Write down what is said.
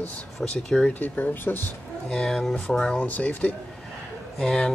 For security purposes and for our own safety. And